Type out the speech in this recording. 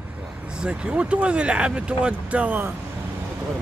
Zaki. U tuɣa d lɛebd, tuɣa netta.